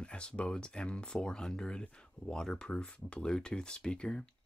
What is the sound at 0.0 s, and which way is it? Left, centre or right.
Speech, left.